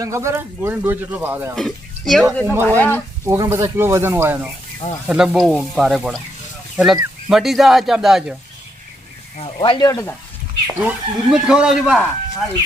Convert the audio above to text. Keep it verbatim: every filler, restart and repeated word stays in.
તને ખબર હે ગોળીનો ડોઝ એટલો ભાવ થાય. એવું? ઉંમર હોય ને, ઓગણપચાસ કિલો વજન હોય એનો, એટલે બહુ ભારે પડે. એટલે મટી જાય ચાર દા છે. હા, વાલ દો. દૂધમાં જ ખવડાવજો બા.